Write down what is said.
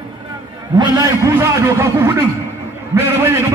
Wallahi ku za a doka ku hudun mai rabon ya.